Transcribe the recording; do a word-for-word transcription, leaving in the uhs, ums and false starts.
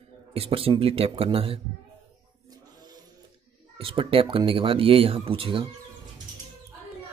इस पर simply tap करना है। इस पर टैप करने के बाद ये यहाँ पूछेगा।